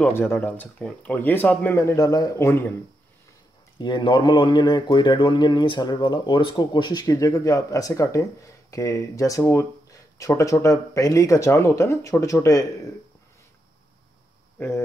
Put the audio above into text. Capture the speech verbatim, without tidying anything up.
तो आप ज़्यादा डाल सकते हैं। और ये साथ में मैंने डाला है ओनियन, ये नॉर्मल ओनियन है, कोई रेड ओनियन नहीं है सैलड वाला। और इसको कोशिश कीजिएगा कि आप ऐसे काटें कि जैसे वो छोटा छोटा पहली का चांद होता है ना, छोटे छोटे।